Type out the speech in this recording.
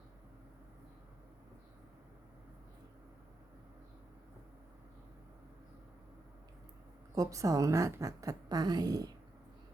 ครบ2ละหลักถัดไป